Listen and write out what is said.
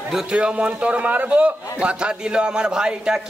দ্বিতীয় মন্ত্র মারবো। কথা দিল আমার ভাইটা।